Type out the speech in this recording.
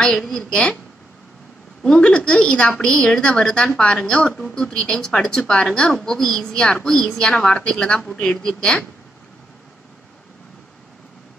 எழுதியிருக்கேன். உங்களுக்கு இதை அப்படியே எழுத வருதான்னு பாருங்க. ஒரு 2 to 3 times படிச்சு பாருங்க. ரொம்பவும் ஈஸியாக இருக்கும். ஈஸியான வார்த்தைகளை தான் போட்டு எழுதியிருக்கேன்.